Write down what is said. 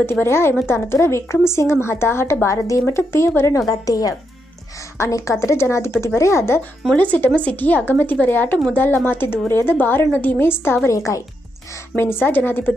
ජනාධිපතිවරයා එම තනතුර වික්‍රමසිංහ මහතා හට භාර දීමට පියවර නොගත්තේය. අනෙක් අතට ජනාධිපතිවරයාද මුල සිටම සිටියේ අගමැතිවරයාට මුදල් අමාත්‍ය ධුරයද භාර නොදීමේ ස්ථාවරයකයි. මේ නිසා ජනාධිපති.